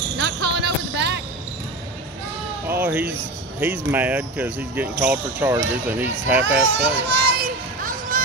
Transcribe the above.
Not calling over the back. Oh, he's mad because he's getting called for charges and he's half-ass playing.